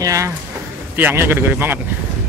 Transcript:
Ya, tiangnya gede-gede banget.